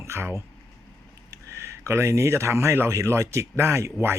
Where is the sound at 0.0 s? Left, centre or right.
Right.